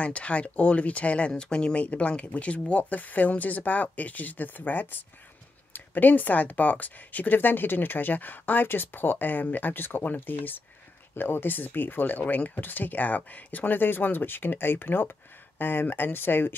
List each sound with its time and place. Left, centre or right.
0.0 s speech: left